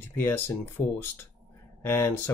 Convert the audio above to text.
HTTPS enforced, and so